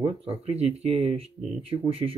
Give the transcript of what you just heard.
Ғой, мысалы, кредитке, текущий.